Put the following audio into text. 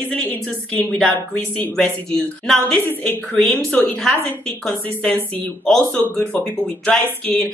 Easily into skin without greasy residues. Now this is a cream, so it has a thick consistency, also good for people with dry skin.